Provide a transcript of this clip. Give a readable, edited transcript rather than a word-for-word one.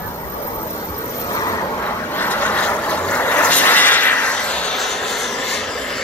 (no speech)